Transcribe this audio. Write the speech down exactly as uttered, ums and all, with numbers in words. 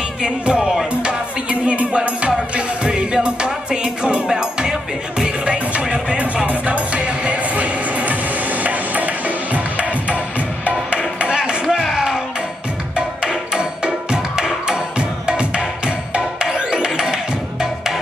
Four. While seeing Henny what I'm slurping. Three. Belafonte and cool about pimping. Big state tripping, boss no shipping. Last round.